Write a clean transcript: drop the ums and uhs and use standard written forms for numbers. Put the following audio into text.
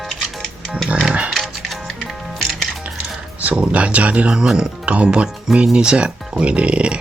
Nah, sudah jadi teman-teman, Tobot Mini Z. Widih,